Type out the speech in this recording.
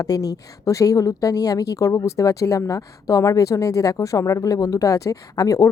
হাতে নিই। তো সেই হলুদটা নিয়ে আমি কি করব বুঝতে পারছিলাম না। তো আমার পেছনে যে দেখো সম্রাট বলে বন্ধুটা আছে, আমি ওর।